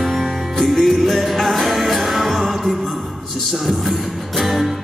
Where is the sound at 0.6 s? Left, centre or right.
Centre.